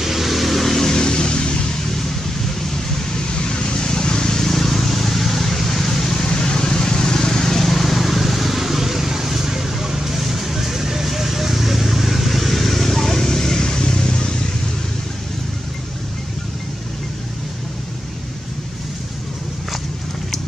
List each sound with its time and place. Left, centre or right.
0.0 s vehicle: centre
0.9 s vehicle: left
3.3 s vehicle: left
4.4 s vehicle: centre
6.2 s vehicle: left